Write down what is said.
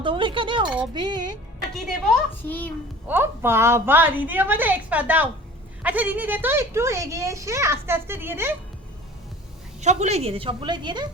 তো এখানে হবে। কি দেবো? শিম। ও বাবা, রিনি আমাদের এক্সপার্ট। দাও। আচ্ছা রিনি দে তো একটু এগিয়ে এসে আস্তে আস্তে দিয়ে দে, সবগুলোই দিয়ে দে, সবগুলোই দিয়ে দে।